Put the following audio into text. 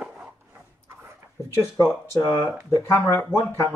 We've just got the camera, one camera.